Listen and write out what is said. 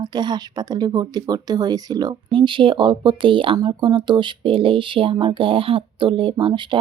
আমাকে হাসপাতালে ভর্তি করতে হয়েছিল। সে অল্পতেই আমার কোনো দোষ পেলেই সে আমার গায়ে হাত তোলে। মানুষটা।